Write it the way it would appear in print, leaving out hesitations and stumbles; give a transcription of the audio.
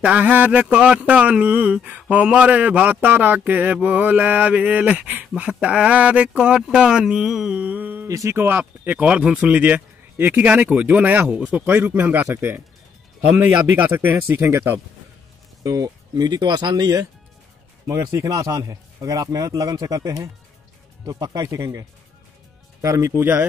तार कटनी हमारे भतारा के बोलावेले भतार कटनी। इसी को आप एक और धुन सुन लीजिए। एक ही गाने को जो नया हो उसको कई रूप में हम गा सकते हैं। हम नहीं, आप भी गा सकते हैं, सीखेंगे तब। तो म्यूजिक तो आसान नहीं है, मगर सीखना आसान है। अगर आप मेहनत लगन से करते हैं तो पक्का ही सीखेंगे। कर्मी पूजा है।